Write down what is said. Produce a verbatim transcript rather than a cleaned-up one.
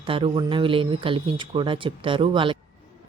ఉన్నవి లేనివి కల్పించి కూడా చెప్తారు. వాళ్ళ.